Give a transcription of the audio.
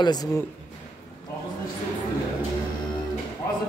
Bu Og'izni. Hozir.